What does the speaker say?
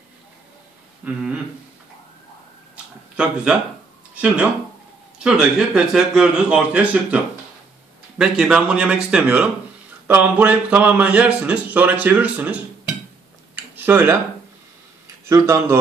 Çok güzel. Şimdi şuradaki petek gördüğünüz ortaya çıktı. Peki ben bunu yemek istemiyorum. Tamam, burayı tamamen yersiniz. Sonra çevirirsiniz. Şöyle şuradan doğru.